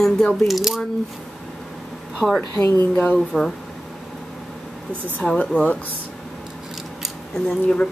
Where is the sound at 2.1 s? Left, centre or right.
Centre.